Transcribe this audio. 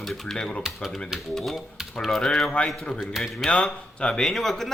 black으로 바꿔주면 되고 컬러를 white로 변경해주면 자, 메뉴가 끝나.